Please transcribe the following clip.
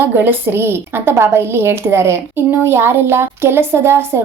ಗಳಿಸ್ರಿ ಅಂತ ಬಾಬಾ ಇಲ್ಲಿ ಹೇಳ್ತಿದ್ದಾರೆ. ಇನ್ನು ಯಾರೆಲ್ಲ ಕೆಲಸದ